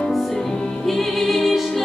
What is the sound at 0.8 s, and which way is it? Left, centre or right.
Music, centre.